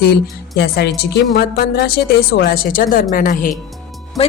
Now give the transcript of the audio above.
या साडीची किंमत 1500 ते 1600च्या दरम्यान आहे.